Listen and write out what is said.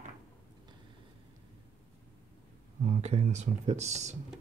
Okay, and this one fits.